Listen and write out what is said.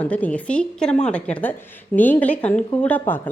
வந்து நீங்கள் சீக்கிரமாக அடைக்கிறத நீங்களே கண்கூடாக பார்க்கலாம்.